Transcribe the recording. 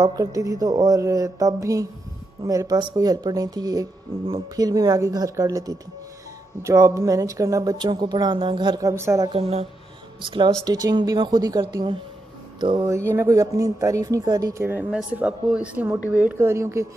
करती थी तो, और तब भी मेरे पास कोई हेल्पर नहीं थी, फिर भी मैं आगे घर कर लेती थी। जॉब भी मैनेज करना, बच्चों को पढ़ाना, घर का भी सारा करना, उसके अलावा स्टिचिंग भी मैं खुद ही करती हूँ। तो ये मैं कोई अपनी तारीफ़ नहीं कर रही कि मैं सिर्फ आपको इसलिए मोटिवेट कर रही हूँ कि।